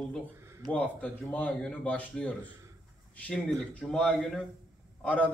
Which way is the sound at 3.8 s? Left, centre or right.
Centre.